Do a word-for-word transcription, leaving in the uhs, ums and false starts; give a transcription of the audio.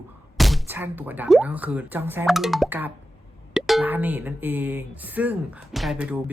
Cushion ตัวดังนั่นก็คือจองแซมุนกับ Laneige นั่นเอง ซึ่งการไปดู